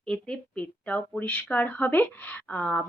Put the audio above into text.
এতে পেটটাও পরিষ্কার হবে।